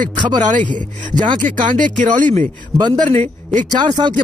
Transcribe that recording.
खबर आ रही है जहां के कांडे किरौली में बंदर ने एक 4 साल के